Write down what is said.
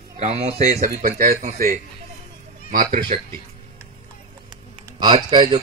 ग्रामों से, सभी पंचायतों से मातृशक्ति। आज का जो